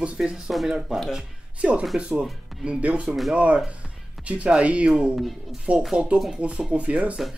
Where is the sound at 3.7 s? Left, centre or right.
Right.